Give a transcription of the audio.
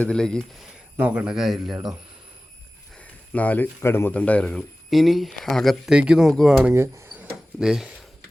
ഇതിലേക്ക് നോക്കേണ്ട കാര്യമില്ല കേട്ടോ. 4 കടുമുത്തൻ ടയറുകൾ. ഇനി അകത്തേക്ക് നോക്കുവാണെങ്കിൽ ദേ.